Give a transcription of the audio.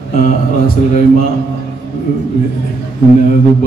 Ras al Khaimah, പിന്നെ.